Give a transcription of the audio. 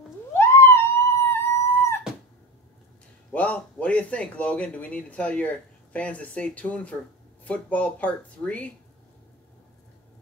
Well, what do you think, Logan? Do we need to tell your fans to stay tuned for football part 3?